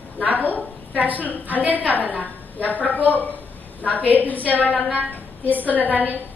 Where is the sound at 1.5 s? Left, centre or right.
Right.